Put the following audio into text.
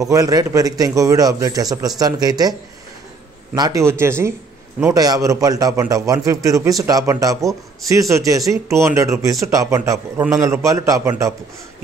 ఒకవేళ రేటు పెరిగితే ఇంకో వీడియో అప్డేట్ చేస్తాను. ప్రస్తుతానికైతే నాటి వచ్చేసి 150 రూపాయలు top and top, 150 rupees top and top. Seeds వచ్చేసి 200 rupees top and top, 200 రూపాయలు top and top.